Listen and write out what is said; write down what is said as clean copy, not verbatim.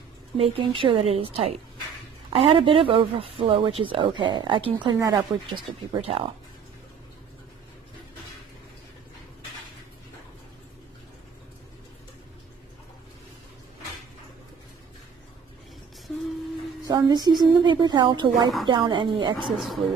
Making sure that it is tight. I had a bit of overflow, which is okay. I can clean that up with just a paper towel. So I'm just using the paper towel to wipe down any excess fluid.